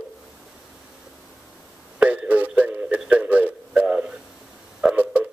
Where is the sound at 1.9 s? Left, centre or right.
Centre.